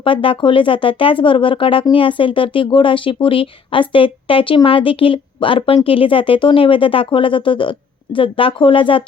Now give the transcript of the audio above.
दाखवले जातात. त्याचबरोबर कडाकणी असेल तर ती गोड अशी पुरी असते, त्याची माळ देखील अर्पण केली जाते. तो नैवेद्य दाखवला जातो.